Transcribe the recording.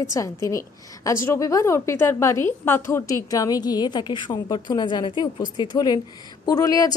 চান তিনি। আজ রবিবার অর্পিতার বাড়ি পাথরডি গ্রামে গিয়ে তাকে সংবর্ধনা জানাতে উপস্থিত হলেন পুরুলিয়া।